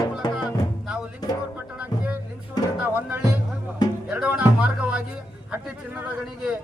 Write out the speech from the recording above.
ಮೂಲಕ ನಾವು ಲಿಂಗಸೂರು ಪಟ್ಟಣಕ್ಕೆ, ಲಿಂಗಸೂರಿನಿಂದ ಹೊನ್ನಳ್ಳಿ, ಎರಡೋಣ ಮಾರ್ಗವಾಗಿ ಹಟ್ಟಿ ಚಿನ್ನದ ಗಣಿಗೆ.